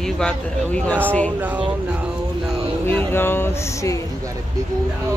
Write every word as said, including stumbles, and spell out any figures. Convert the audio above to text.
You about to, we gonna see. No, no, no, no. We gonna see. You got a big old.